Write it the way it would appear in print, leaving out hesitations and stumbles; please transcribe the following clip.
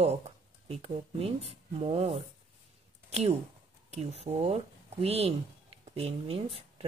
Peacock means more. Q. Q for queen. Queen means.